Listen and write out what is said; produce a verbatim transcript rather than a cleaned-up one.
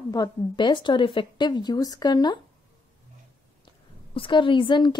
बहुत बेस्ट और effective use करना। उसका रीज़न।